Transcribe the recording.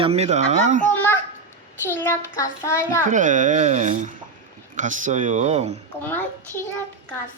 합니다. 아빠 꼬마 집에 갔어요. 그래, 갔어요. 꼬마 집에 갔어요.